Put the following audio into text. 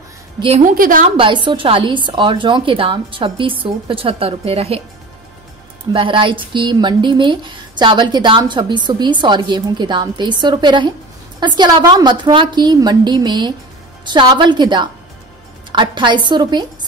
गेहूं के दाम 2240 और जौ के दाम 2675 रुपए रहे। बहराइच की मंडी में चावल के दाम 2620 और गेहूं के दाम 2300 रुपए रहे। इसके अलावा मथुरा की मंडी में चावल के दाम 2800 रुपए,